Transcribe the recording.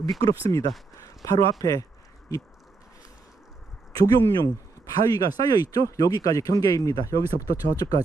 미끄럽습니다. 바로 앞에 이 조경용 바위가 쌓여 있죠. 여기까지 경계입니다. 여기서부터 저쪽까지.